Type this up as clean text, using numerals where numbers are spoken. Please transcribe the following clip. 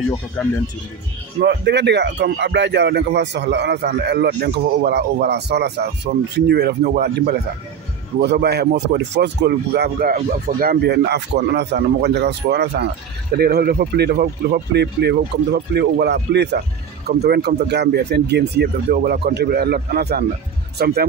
Yokk Gambian team bi. Non, dëgg dëgg, comme Abdoulaye Jallow dañ ko fa soxla, understand, a lot, dañ ko fa over soxla sax. So su ñëwee daf ñëw wala dimbale sax, because soo bàyyi xel, moo score the first goal for Gambia in AFCON, understand, moo ko njëkk a score, understand. Te dëgg dafa play comme dafa play over play sax, comme when come to Gambia, seen games yëpp daf dee over contribute a lot, understand. Sometimes.